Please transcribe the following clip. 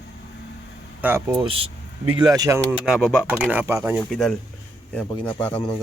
Tapos bigla siyang nababa pag inaapakan yung pedal. Yan, pag inaapakan mo ng